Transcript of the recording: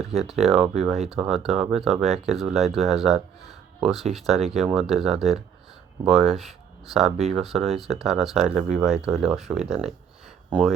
ক্ষেত্রে অবিবাহিত হতে হবে। তবে 1 জুলাই 2025 তারিখের মধ্যে যাদের বয়স 26 বছর হয়েছে, তারা চাইলে বিবাহিত হলে অসুবিধা নেই।